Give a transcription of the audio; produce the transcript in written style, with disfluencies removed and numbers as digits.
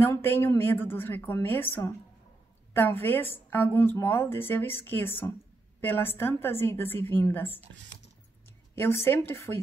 Não tenho medo dos recomeços, talvez alguns moldes eu esqueço pelas tantas idas e vindas. Eu sempre fui.